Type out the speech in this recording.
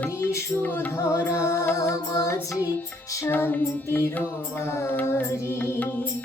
সুধরা মাঝে শান্তির বাড়ি।